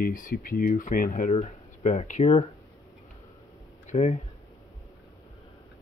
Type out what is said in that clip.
The CPU fan header is back here. Okay.